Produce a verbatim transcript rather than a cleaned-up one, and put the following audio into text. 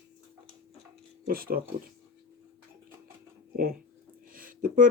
Ось так от. О. Тепер.